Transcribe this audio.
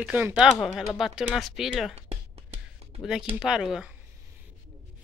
Cantava, ó, ela bateu nas pilhas. O bonequinho parou, ó.